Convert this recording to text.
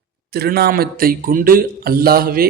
திருநாமத்தை கொண்டு அல்லாஹ்வே.